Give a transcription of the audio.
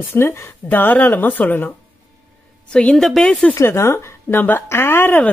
தாராளமாக சொல்லலாம். ஸோ இந்த பேசிஸில் தான் நம்ம ஏரை.